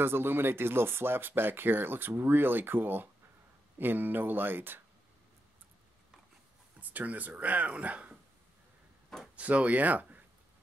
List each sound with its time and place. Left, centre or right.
0.0 s speech: right
6.8 s speech: right
9.4 s speech: right